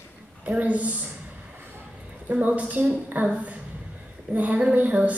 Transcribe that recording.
There was a multitude of the heavenly hosts.